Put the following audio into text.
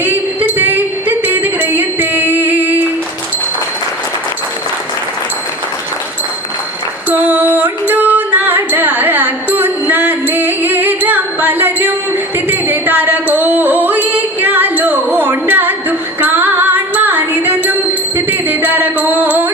തിത്തേ തിത്തേ തികരയത്തേ. കൊണ്ടു നടക്കുന്ന നേരം പലരും തിത്തേ തര കോയിക്കാലോണ്ടതു കാൺമാനിതെന്നും തിത്തേ തര.